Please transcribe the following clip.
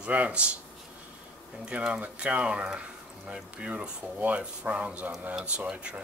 Vents and get on the counter. My beautiful wife frowns on that, so I try.